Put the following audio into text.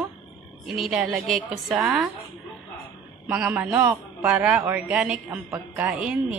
Inilalagay ko sa mga manok para organic ang pagkain.